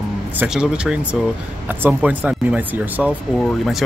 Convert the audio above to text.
sections of the train. So at some point in time, you might see yourself or you might see